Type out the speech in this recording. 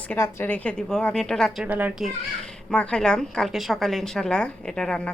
আজকে রাত্রে রেখে দিব। আমি এটা রাত্রের বেলা আর কি মাখাইলাম, কালকে সকালে ইনশাল্লাহ এটা রান্না।